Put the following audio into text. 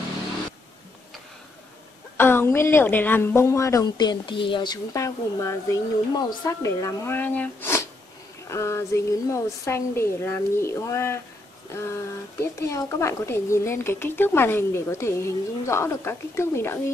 Nguyên liệu để làm bông hoa đồng tiền thì chúng ta gồm giấy nhún màu sắc để làm hoa nha. Giấy nhún màu xanh để làm nhị hoa. Tiếp theo các bạn có thể nhìn lên cái kích thước màn hình để có thể hình dung rõ được các kích thước mình đã ghi.